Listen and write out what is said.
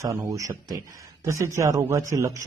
होऊ शकते. तसेच या रोगाचे लक्षण.